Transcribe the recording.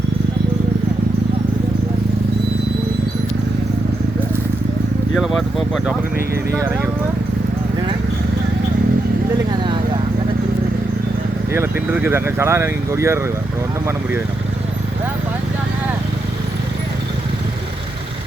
கீழே பார்த்து போப்பா, டபக்கு நீங்கள் இறங்கிருப்போம். இல்லைங்க, அங்கே. கீழே தின்று இருக்குது, அங்கே சடான் இங்கே ஒடியாடுறது, அப்புறம் ஒன்றும் பண்ண முடியாது நம்ம.